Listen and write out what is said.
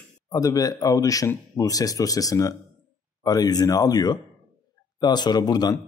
Adobe Audition bu ses dosyasını arayüzüne alıyor. Daha sonra buradan